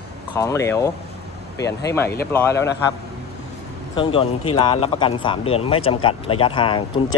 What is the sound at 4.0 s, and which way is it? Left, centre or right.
Speech, centre.